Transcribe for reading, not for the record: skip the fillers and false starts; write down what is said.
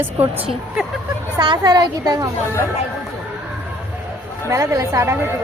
করছি। চা ছাড়া কি তা খাবো আমরা? মেলা দিলে চাটা খেতে।